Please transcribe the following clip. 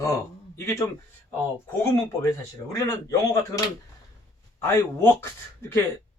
이게 좀 고급 문법이에요, 사실은. 우리는 영어 같은 거는 I worked 이렇게.